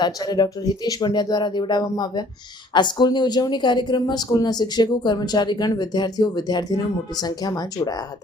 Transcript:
Acharya doctor Hitesh Pandya દ્વારા દેવડાવવામાં આવ્યા. આ સ્કૂલની ઉજવણી કાર્યક્રમમાં સ્કૂલના શિક્ષકો, કર્મચારીગણ, વિદ્યાર્થીઓ, વિદ્યાર્થીનીઓ મોટી સંખ્યામાં જોડાયા હતા.